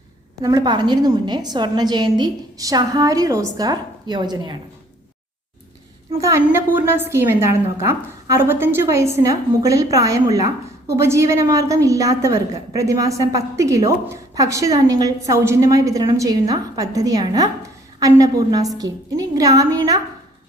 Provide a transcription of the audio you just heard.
നമ്മൾ പറഞ്ഞിരുന്നു മുന്നേ, സ്വർണ ജയന്തി ഷഹാരി റോസ്ഗാർ യോജനയാണ്. നമുക്ക് അന്നപൂർണ സ്കീം എന്താണെന്ന് നോക്കാം. 65 വയസ്സിന് മുകളിൽ പ്രായമുള്ള ഉപജീവനമാർഗം ഇല്ലാത്തവർക്ക് പ്രതിമാസം 10 കിലോ ഭക്ഷ്യധാന്യങ്ങൾ സൗജന്യമായി വിതരണം ചെയ്യുന്ന പദ്ധതിയാണ് അന്നപൂർണ സ്കീം. ഇനി ഗ്രാമീണ